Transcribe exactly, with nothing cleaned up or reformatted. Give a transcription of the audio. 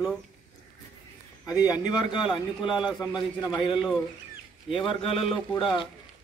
అది అన్ని వర్గాల, అన్ని కులాలకు సంబంధించిన మహిళల్లో ఏ వర్గాలలో కూడా.